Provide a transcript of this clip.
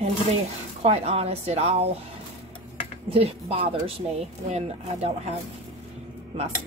And to be quite honest, it all bothers me when I don't have my